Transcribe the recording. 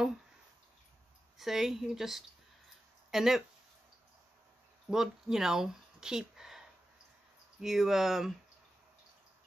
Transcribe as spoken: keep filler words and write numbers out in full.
See, you just, and it will, you know, keep you, um,